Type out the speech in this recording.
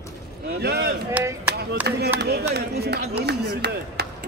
Yes. Tó ti lè ló bẹ̀yẹn tó ṣe máa lò nìyẹn.